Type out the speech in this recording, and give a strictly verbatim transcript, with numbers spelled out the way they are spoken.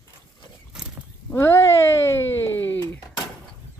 Wey.